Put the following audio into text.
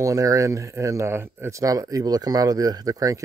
Pulling air in, and it's not able to come out of the crankcase.